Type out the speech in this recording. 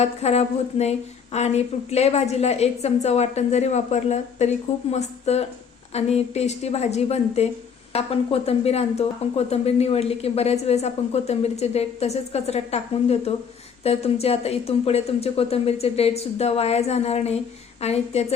खराब होत नाही आणि कुठल्याही भाजीला एक चमचा वाटण जरी वापरलं तरी खूप मस्त आणि टेस्टी भाजी बनते. आपण कोथिंबीर आणतो, आपण कोथिंबीर निवडली की बऱ्याच वेळेस आपण कोथिंबीरचे देठ तसेच कचऱ्यात टाकून देतो. तर तुमचे आता इथून पुढे तुमचे कोथिंबीरचे देठसुद्धा वाया जाणार नाही आणि त्याचं.